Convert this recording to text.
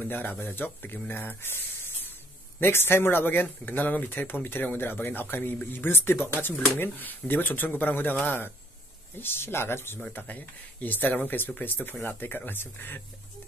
Ra·bajajok, dakemina next time ra·bagen, gnalrang battery, phone battery ong·ode ra·bagen, upcoming events-de bang·achim bilongen, indiba chonchongiparangkode anga, ish, laga bismak dakai. Instagram, Facebook page-o phone update ka·rongachim.